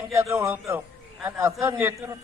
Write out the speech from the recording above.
त्यांच्याजवळ होतं आणि असं नेतृत्व.